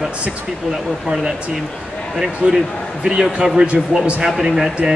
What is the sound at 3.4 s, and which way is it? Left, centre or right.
Speech, centre.